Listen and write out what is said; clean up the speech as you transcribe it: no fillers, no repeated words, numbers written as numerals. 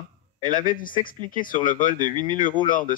Elle avait dû s'expliquer sur le vol de 8000 euros lors de